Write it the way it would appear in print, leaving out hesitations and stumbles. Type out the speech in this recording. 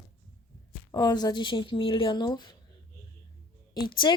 O, za 10 milionów. I cyk.